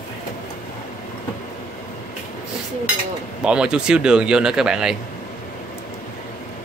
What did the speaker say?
Bỏ một chút xíu đường vô nữa các bạn ơi.